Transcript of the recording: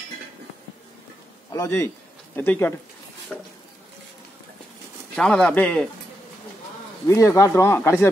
Hello G, தூக்கி காட்டு. சேனலை அப்படியே வீடியோ காட்டுறோம், கடைசியில்.